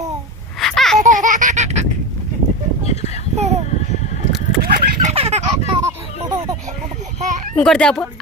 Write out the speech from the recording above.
ఇంకోటి తేపో.